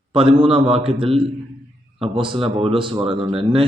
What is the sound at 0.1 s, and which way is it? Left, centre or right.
A man's voice, centre.